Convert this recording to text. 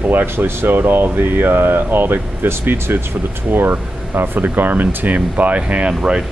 People actually sewed all the speed suits for the tour for the Garmin team by hand right